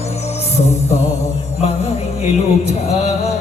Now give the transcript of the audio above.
ส่งต่อมาให้ลูกชาย